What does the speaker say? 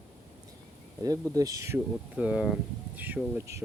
А як буде що от щелочь?